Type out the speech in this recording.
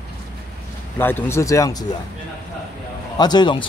内屯是这样子啊，啊，这种。